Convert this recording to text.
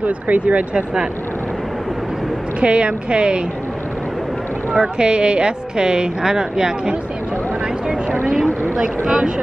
It was Crazy Red Chestnut. KMK or KASK. I don't, yeah. K. When I start showing, like a show.